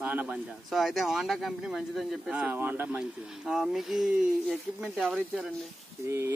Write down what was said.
బాగానే పనిచేస్తుంది. సో అయితే హోండా కంపెనీ మంచిదని చెప్పేసి. హోండా మంచిది. మీకు ఈ ఎక్విప్మెంట్ ఎవరు ఇచ్చారండి? ఇది.